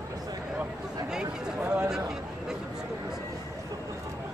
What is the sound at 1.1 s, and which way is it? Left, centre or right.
Speech, centre.